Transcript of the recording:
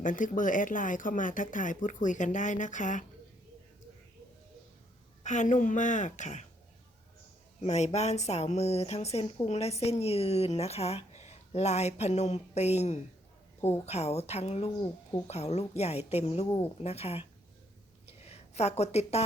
บันทึกเบอร์ add ไลน์เข้ามาทักทายพูดคุยกันได้นะคะ ผ้านุ่มมากค่ะ ไหมบ้านสาวมือทั้งเส้นพุ่งและเส้นยืนนะคะ ลายพนมปิง ภูเขาทั้งลูก ภูเขาลูกใหญ่เต็มลูกนะคะ ฝากกดติดตาม